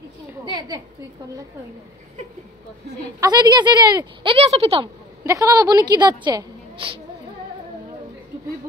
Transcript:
দে দে, তুই করলে তো হইলো। আসো এদিকে, আসো, এদিকে, এদিকে আসো। প্রীতম, দেখো বাবা, বুনি কি ধরছে।